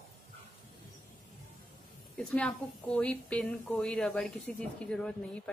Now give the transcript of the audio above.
इसमें आपको कोई पिन, कोई रबड़, किसी चीज़ की ज़रूरत नहीं पड़ती।